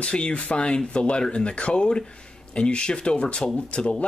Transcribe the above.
Until you find the letter in the code, and you shift over to the left.